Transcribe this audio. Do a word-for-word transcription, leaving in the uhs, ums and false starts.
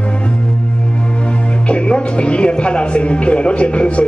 You cannot be in a palace and you are not a prince or.